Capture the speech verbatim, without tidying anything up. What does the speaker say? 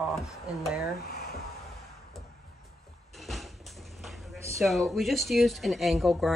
Off in there. So we just used an angle grinder.